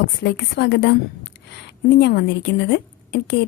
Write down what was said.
ബോക്സിലേക്ക് സ്വാഗതം. ഇന്ന് ഞാൻ വന്നിരിക്കുന്നത് എനിക്ക്